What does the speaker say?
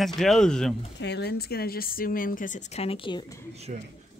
Zoom. Okay, Lynn's gonna just zoom in because it's kind of cute. Sure.